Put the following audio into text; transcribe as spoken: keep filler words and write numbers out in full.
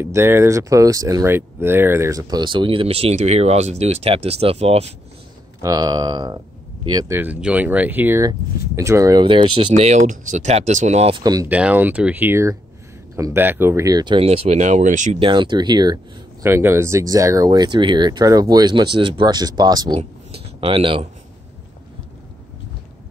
There, there's a post, and right there, there's a post. So we need the machine through here. All I have to do is tap this stuff off. Uh, yep, there's a joint right here and joint right over there. It's just nailed. So tap this one off, come down through here, come back over here, turn this way. Now we're gonna shoot down through here. Kind of gonna zigzag our way through here. Try to avoid as much of this brush as possible. I know.